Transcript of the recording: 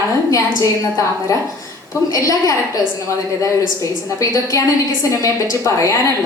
ഞാൻ ചെയ്യുന്ന താമര. അപ്പം എല്ലാ ക്യാരക്ടേഴ്സിനും അതിന്റെതായ ഒരു സ്പേസ് ഉണ്ട്. അപ്പം ഇതൊക്കെയാണ് എനിക്ക് സിനിമയെ പറ്റി പറയാനുള്ളത്.